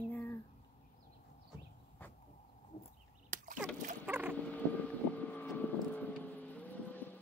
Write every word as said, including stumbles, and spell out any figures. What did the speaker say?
Now.